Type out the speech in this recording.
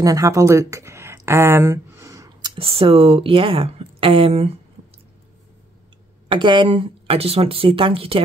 And have a look. So yeah, again, I just want to say thank you to